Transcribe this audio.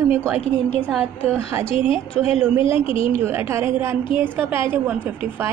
हम एक और क्रीम के साथ हाजिर हैं जो है लुमिला क्रीम, जो 18 ग्राम की है। इसका प्राइस है 155।